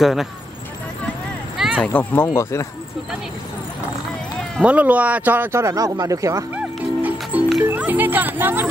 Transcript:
Cơ này. Thành công mong của xí này. Mỗi lúc lúa cho đàn nó cũng mà được kiểu á.